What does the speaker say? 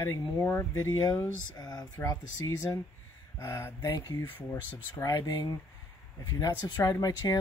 Adding more videos throughout the season. Thank you for subscribing. If you're not subscribed to my channel,